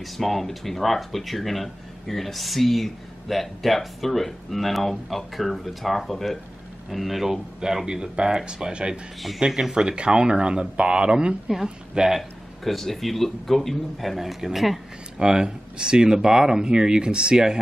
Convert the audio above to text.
Small in between the rocks, but you're gonna see that depth through it, and then I'll curve the top of it, and that'll be the backsplash. I'm thinking for the counter on the bottom, that because if you look, go, you can pad back in there. Okay. See in the bottom here, you can see I